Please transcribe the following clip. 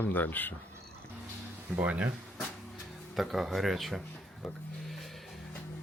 Дальше. Баня. Така гаряча. Так.